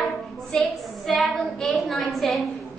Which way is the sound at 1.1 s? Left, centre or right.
Centre.